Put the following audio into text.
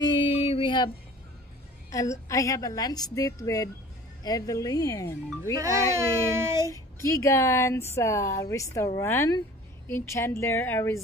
I have a lunch date with Evelyn. We are in Keegan's restaurant in Chandler, Arizona.